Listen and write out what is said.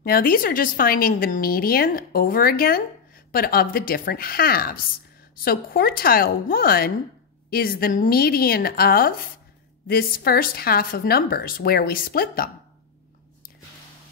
Now these are just finding the median over again, but of the different halves. So quartile 1 is the median of this first half of numbers where we split them.